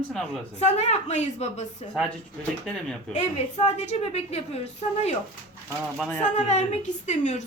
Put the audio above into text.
Misin ablası? Sana yapmayız babası. Sadece bebeklere mi yapıyorsun? Evet, sadece bebekli yapıyoruz. Sana yok. Ha, bana yapmıyorsun. Sana vermek istemiyoruz.